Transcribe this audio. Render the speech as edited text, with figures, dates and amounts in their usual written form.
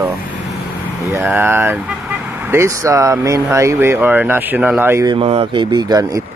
Yan. This main highway or national highway, mga kaibigan, it